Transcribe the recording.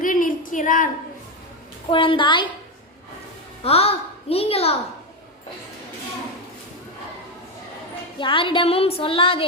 நிற்கிறார். குழந்தாய். ஆ, நீங்களா? யாரிடமும் சொல்லாதே.